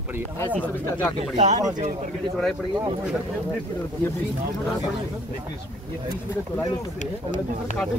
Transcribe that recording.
पड़ी है, ऐसी सब जाके पड़ी है। कितनी चौड़ाई पड़ी है? ये 20 मीटर पड़ी है। ये 20 मीटर चौड़ाई में सब है।